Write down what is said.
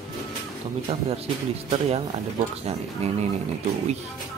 Tomica versi blister yang ada boxnya nih. Nih tuh, wih.